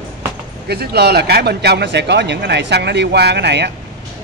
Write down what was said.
Cái Ziegler là cái bên trong nó sẽ có những cái này, xăng nó đi qua cái này á.